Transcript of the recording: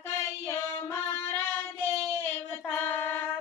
कहियो मारा देवता।